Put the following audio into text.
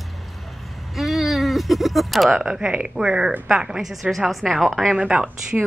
Hello, okay, we're back at my sister's house now. I am about to